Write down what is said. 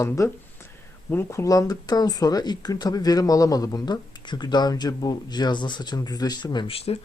Bunu kullandıktan sonra ilk gün tabi verim alamadı bunda. Çünkü daha önce bu cihazla saçını düzleştirmemişti.